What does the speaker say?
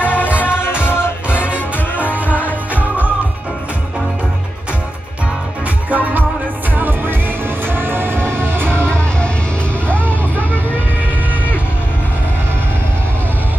Come on and celebrate.